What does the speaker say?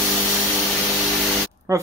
Right,